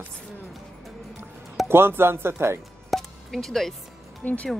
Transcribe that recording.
Quantos anos você tem? 22. 21.